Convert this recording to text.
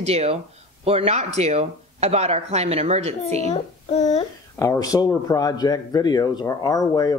Do or not do about our climate emergency. Our solar project videos are our way of